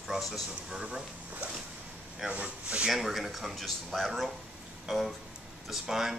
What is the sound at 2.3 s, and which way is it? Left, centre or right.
Speech, right.